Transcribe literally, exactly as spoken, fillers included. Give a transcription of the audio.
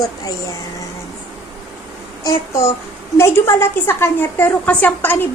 Ayan. Eto, medyo malaki sa kanya, pero kasi ang paa ni